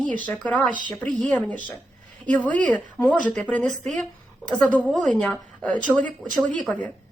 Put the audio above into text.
Краще, приємніше. І ви можете принести задоволення чоловікові.